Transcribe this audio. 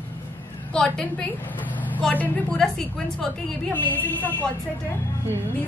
Cotton पे पूरा sequence work है। ये भी अमेजिंग सा कॉट सेट है।